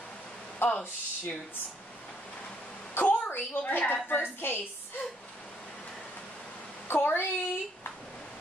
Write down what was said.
Oh, shoot. Corey will pick the first case. Corey!